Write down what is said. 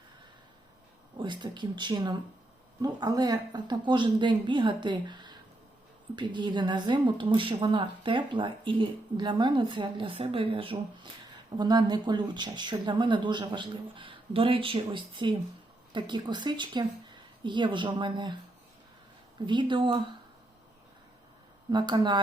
Ось таким чином. Ну, але на кожен день бігати підійде на зиму, тому що вона тепла і для мене, це я для себе в'яжу, вона не колюча, що для мене дуже важливо. До речі, ось ці такі косички є вже в мене відео на каналі.